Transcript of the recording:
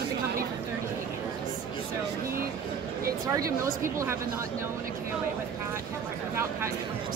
With the company for 38 years. So it's hard to, most people have not known a KOA without Pat Hittmeier.